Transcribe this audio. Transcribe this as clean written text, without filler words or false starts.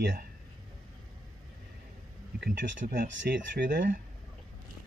Yeah, you can just about see it through there.